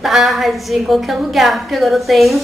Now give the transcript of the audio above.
Tarde, em qualquer lugar, porque agora eu tenho.